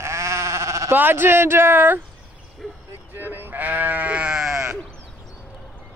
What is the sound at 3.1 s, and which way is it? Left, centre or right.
Sheep, right.